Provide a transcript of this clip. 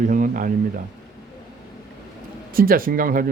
형은 아닙니다. 진짜 신강사주.